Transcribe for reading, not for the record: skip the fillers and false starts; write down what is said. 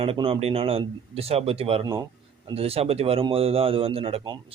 நடக்கணும் அப்படின்னாலும் திசாபுத்தி வரணும். அந்த திசாபுத்தி வரும்போது தான் அது வந்து நடக்கும்.